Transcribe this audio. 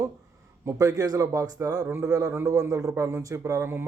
30 కేజీల బాక్స్ ధర 2200 రూపాయల నుంచి ప్రారంభం.